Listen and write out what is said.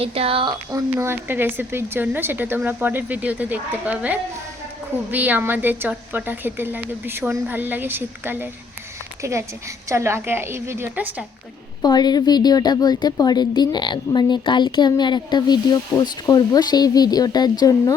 এটা অন্য একটা রেসিপির জন্য, সেটা তোমরা পরের ভিডিওতে দেখতে পাবে। খুবই আমাদের চটপটা খেতে লাগে, ভীষণ ভাল লাগে শীতকালের। ঠিক আছে, চলো আগে এই ভিডিওটা স্টার্ট করি। পরের ভিডিওটা বলতে পরের দিন, মানে কালকে আমি আর একটা ভিডিও পোস্ট করব, সেই ভিডিওটার জন্য।